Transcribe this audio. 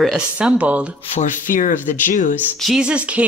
Assembled for fear of the Jews, Jesus came.